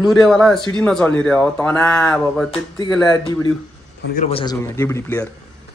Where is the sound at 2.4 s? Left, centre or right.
Centre.